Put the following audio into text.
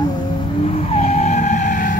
(no speech)